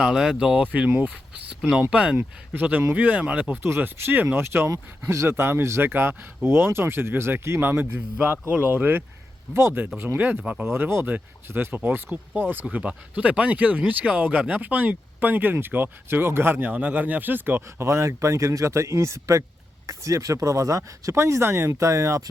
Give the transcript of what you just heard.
Ale do filmów z Phnom Penh. Już o tym mówiłem, ale powtórzę z przyjemnością, że tam jest rzeka, łączą się dwie rzeki, mamy dwa kolory wody. Dobrze mówię? Dwa kolory wody. Czy to jest po polsku? Po polsku chyba. Tutaj pani kierowniczka ogarnia. Proszę pani kierowniczko, czy ogarnia? Ona ogarnia wszystko. A pani kierowniczka tutaj inspekcję przeprowadza. Czy pani zdaniem ta